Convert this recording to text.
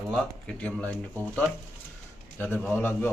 আল্লাহ KTM লাইনের কবুতর, যাদের ভালো লাগবে।